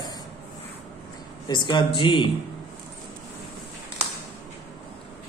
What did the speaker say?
इसके बाद जी।